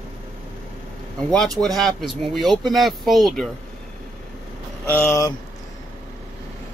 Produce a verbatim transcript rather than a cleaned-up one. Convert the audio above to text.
And watch what happens when we open that folder. Uh,